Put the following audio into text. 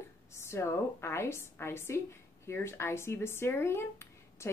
So, ice, icy. Here's Icy Viserion.